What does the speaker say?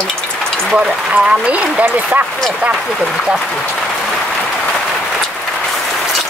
বড় আমি ডালে চাপড়ি চাপড়ি করি, চাপড়ি।